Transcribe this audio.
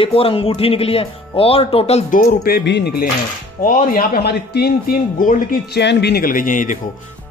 एक और अंगूठी निकली है और टोटल 2 रुपए भी निकले हैं। और यहाँ पे हमारी 3-3 गोल्ड की चैन भी निकल गई है, ये देखो।